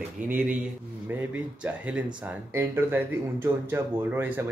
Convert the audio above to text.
लग ही नहीं रही है। मैं भी जाहिल इंसान इंट्रो ऊंचा ऊंचा बोल रहा हूँ, ये समझ।